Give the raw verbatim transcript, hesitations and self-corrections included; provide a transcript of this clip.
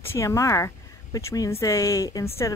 T M R, which means they, instead of